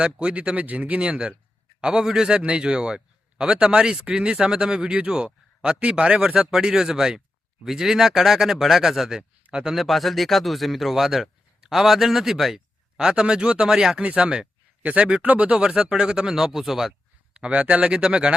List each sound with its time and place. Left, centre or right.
0.0 s speech: right
2.4 s speech: right
9.7 s speech: centre
13.0 s speech: centre
17.3 s speech: right